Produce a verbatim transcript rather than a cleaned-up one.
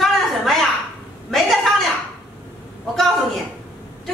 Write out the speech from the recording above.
商量什么呀？没得商量。我告诉你。